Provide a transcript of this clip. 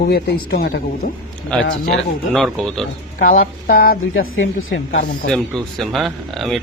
খুবই একটা স্ট্রং একটা কবুতর। আচ্ছা, নর কবুতর। নর কবুতর। কালারটা দুইটা same to same, carbon same to same. হ্যাঁ, আমি।